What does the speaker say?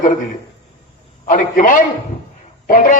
दिले आणि किमान 15.